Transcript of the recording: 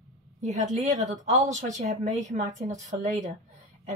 Je gaat leren dat alles wat je hebt meegemaakt in het verleden en